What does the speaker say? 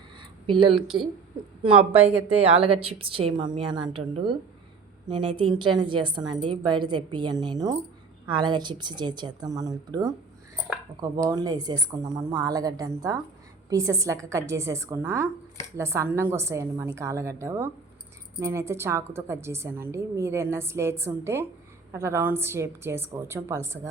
పిల్లలకి, మా అబ్బాయికి అయితే ఆలుగడ్డ చిప్స్ చేయి మమ్మీ అని అంటుండు. నేనైతే ఇంట్లోనే చేస్తానండి, బయట తెప్పియ్యను నేను. ఆలుగడ్డ చిప్స్ చేసేద్దాం మనం ఇప్పుడు. ఒక బౌల్లో వేసేసుకుందాం మనము. ఆలుగడ్డ అంతా పీసెస్ లెక్క కట్ చేసేసుకున్నా. ఇలా సన్నంగా వస్తాయండి మనకి ఆలుగడ్డ. నేనైతే చాకుతో కట్ చేశానండి. మీరు ఏమైనా స్లేట్స్ ఉంటే అట్లా రౌండ్ షేప్ చేసుకోవచ్చు పలసగా.